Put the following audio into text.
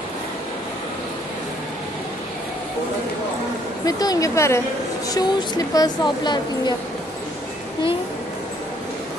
மித்து இங்கே பாரு, shoe slippers ஷாப்லாம் இருக்குங்க. ம்.